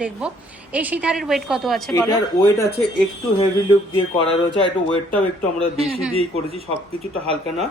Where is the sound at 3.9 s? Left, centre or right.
Centre.